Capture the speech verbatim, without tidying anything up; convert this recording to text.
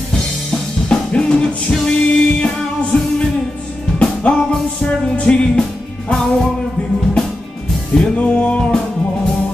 In the chilly hours and minutes of uncertainty, I wanna be in the warm.